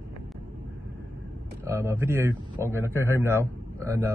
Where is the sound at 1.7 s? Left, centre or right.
Centre.